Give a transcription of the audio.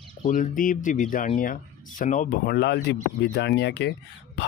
कुलदीप जी बिजानिया सनो भंवरलाल जी बिजानिया के।